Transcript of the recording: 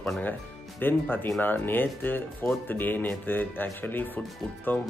பண்ணுங்கள். தென் பார்த்தீங்கன்னா நேற்று ஃபோர்த்து டே, நேற்று ஆக்சுவலி ஃபுட் கொடுத்தோம்.